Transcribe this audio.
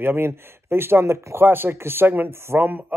I mean, based on the classic segment from